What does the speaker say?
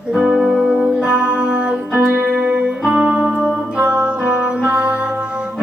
Lulaj ulubione.